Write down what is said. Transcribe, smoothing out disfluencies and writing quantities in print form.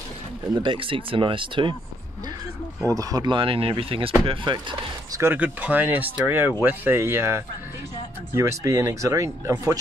And the back seats are nice too. All the hood lining and everything is perfect. It's got a good Pioneer stereo with a USB and auxiliary.